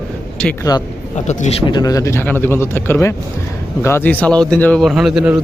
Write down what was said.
ঠিক রাত 8টা 30 মিনিটে নৌযানটি ঢাকা নদী বন্দর ত্যাগ করবে। গাজী সালাউদ্দিন যাবে বোরহানুদ্দিনের।